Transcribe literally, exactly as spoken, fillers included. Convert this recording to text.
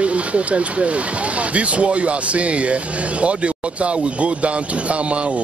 Important road. This wall you are seeing here, all the water will go down to that manhole.